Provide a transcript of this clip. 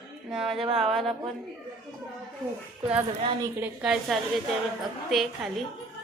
ना माझ्या भावाला पण भूक लागले आणि इकडे काय चालू आहे ते मी बघते खाली.